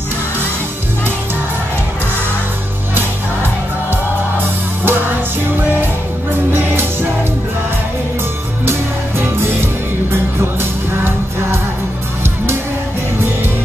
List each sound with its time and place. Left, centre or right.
3.9 s music: right
6.3 s music: right
9.4 s music: right